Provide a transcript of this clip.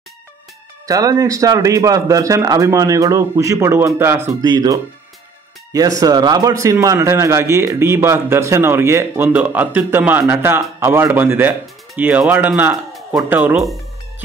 Challenging star D boss Darshan ಅಭಿಮಾನಿಗಳು ಖುಷಿ ಪಡುವಂತಹ ಸುದ್ದಿ ಇದು. S, Robert cinema ನಟನೆಗಾಗಿ D boss Darshan ಅವರಿಗೆ ಒಂದು ಅತ್ಯುತ್ತಮ ನಟ ಅವಾರ್ಡ್ ಬಂದಿದೆ. ಈ ಅವಾರ್ಡನ್ನು ಕೊಟ್ಟವರು.